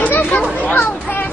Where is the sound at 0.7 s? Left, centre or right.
Left.